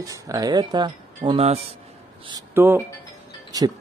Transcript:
А это у нас 114.